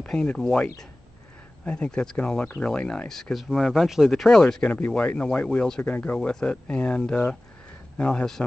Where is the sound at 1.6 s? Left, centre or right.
Centre.